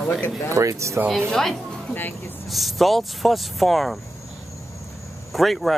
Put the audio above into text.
Look at that. Great stuff. Enjoy. Thank you. Stoltzfus Farm. Great restaurant.